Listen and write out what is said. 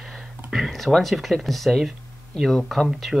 So once you've clicked on save, you'll come to